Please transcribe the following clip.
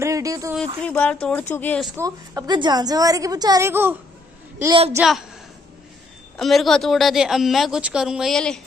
Already तो इतनी बार तोड़ चुके हैं इसको, अब क्या जान से मारेगी बेचारे को। ले अब जा, अब मेरे को हथौड़ा दे, अब मैं कुछ करूंगा। ये ले।